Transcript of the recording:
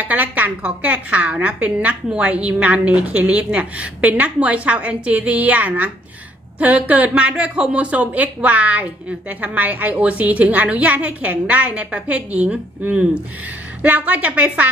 ก็แล้วกันขอแก้ข่าวนะ เป็นนักมวยอีมานเนเคลิฟเนี่ย เป็นนักมวยชาวแอลจีเรียนะ เธอเกิดมาด้วยโครโมโซม XY แต่ทำไม IOC ถึงอนุญาตให้แข่งได้ในประเภทหญิง เราก็จะไปฟัง